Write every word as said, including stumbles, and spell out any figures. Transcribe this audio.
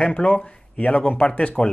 Ejemplo, y ya lo compartes con